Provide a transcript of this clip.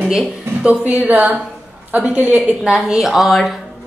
तो फिर अभी के लिए इतना ही और।